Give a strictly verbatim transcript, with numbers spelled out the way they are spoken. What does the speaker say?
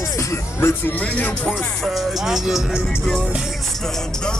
Made two million point five, nigga ain't done. Stand down.